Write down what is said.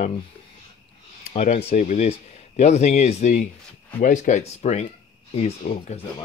I don't see it with this. The other thing is the wastegate spring is, oh, it goes that way.